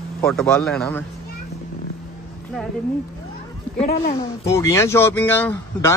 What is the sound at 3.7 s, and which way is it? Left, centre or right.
Speech, left.